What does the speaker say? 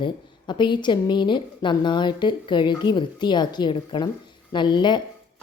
അപ്പോൾ ഈ ചെമ്മീൻ നന്നായിട്ട് കഴുകി വൃത്തിയാക്കി എടുക്കണം. നല്ല.